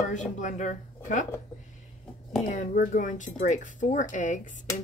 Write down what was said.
Immersion blender cup, and we're going to break 4 eggs.